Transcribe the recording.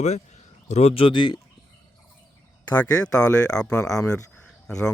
রোদ যদি থাকে তাহলে আপনার আমের রং।